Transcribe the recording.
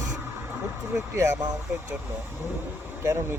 ক্ষুদ্র একটি অ্যামাউন্টের জন্য কেন?